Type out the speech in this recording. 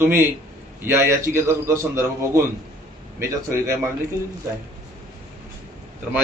तुम्ही या याचिकेचा सुद्धा संदर्भ बघून मी याच्यात सगळी काही मागणी केलेलीच आहे. तर.